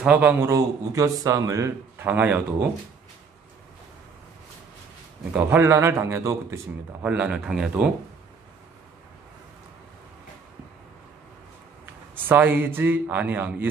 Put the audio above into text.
사방으로 우겨쌈을 당하여도, 그러니까 환난을 당해도 그 뜻입니다. 환난을 당해도 쌓이지 아니함. 이